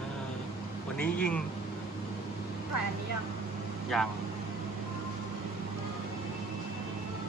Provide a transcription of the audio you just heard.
วันนี้ยิ่ง ถ่ายอันนี้ยัง ยัง